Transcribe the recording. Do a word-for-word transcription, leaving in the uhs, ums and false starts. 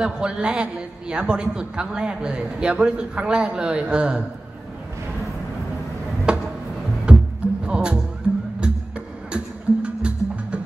คนแรกเลยเสียบริสุทธิ์ครั้งแรกเลย เดี๋ยวบริสุทธิ์ครั้งแรกเลย เออ โอ้